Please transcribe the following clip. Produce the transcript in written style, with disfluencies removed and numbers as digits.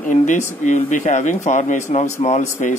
In this we will be having formation of small space.